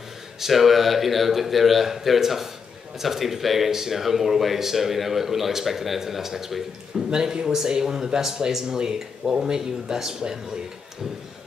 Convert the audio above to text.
So you know, they're a tough team to play against, you know, home or away. So, you know, we're not expecting anything less next week. Many people say you're one of the best players in the league. What will make you the best player in the league?